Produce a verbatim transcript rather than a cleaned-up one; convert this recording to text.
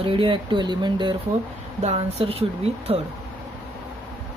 Radioactive element. Therefore, the answer should be third.